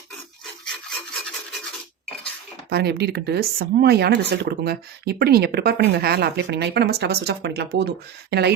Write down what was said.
பாருங்க எப்படி இருக்குன்ட்டு செம்மையான ரிசல்ட் கொடுக்குங்க. இப்படி நீங்கள் ப்ரிப்பேர் பண்ணி உங்கள் ஹேரில் அப்ளை பண்ணிங்கன்னா, இப்போ நம்ம ஸ்டவ் சுவிச் ஆஃப் பண்ணிக்கலாம், போதும். ஏன்னா.